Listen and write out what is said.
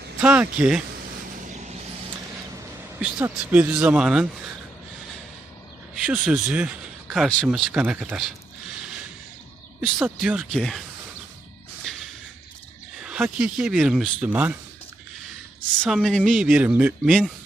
Ta ki Üstad Bediüzzaman'ın şu sözü karşıma çıkana kadar. Üstad diyor ki, hakiki bir Müslüman, samimi bir mümin.